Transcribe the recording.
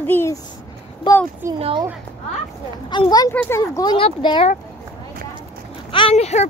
These boats, you know. Awesome. And one person is going up there, and her